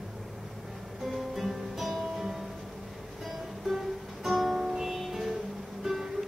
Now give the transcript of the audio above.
(no speech)